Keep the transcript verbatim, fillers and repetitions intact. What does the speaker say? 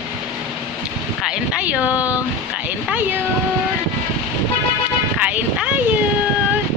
Kain tayo. Kain tayo. Kain tayo.